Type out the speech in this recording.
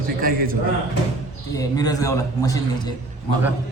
ते काय घ्यायचं होतं? ते मिरजगावला मशीन घ्यायचे. मग?